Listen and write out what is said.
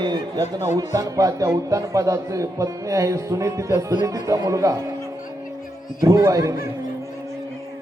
ज्याचं नाव उत्तानपाद, त्या उत्तानपादाचे पत्नी आहे सुनीती, त्या सुनीतीचा मुलगा ध्रुव आहे.